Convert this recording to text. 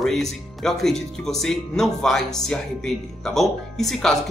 Razer. Eu acredito que você não vai se arrepender, tá bom? E se caso